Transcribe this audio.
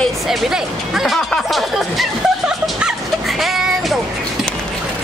Every day. And go.